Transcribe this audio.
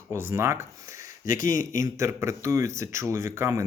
Ознак, які інтерпретуються чоловіками.